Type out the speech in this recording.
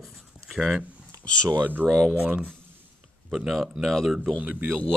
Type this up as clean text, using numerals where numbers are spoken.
Okay, so I draw one, but now there'd only be 11.